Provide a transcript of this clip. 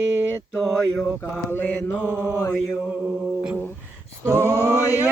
Тою калиною. Стояла.